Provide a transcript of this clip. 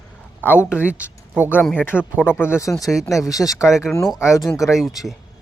Outreach programme હેઠળ photo પ્રદર્શન સહિતના વિશેષ કાર્યક્રમનું આયોજન કરાયું છે.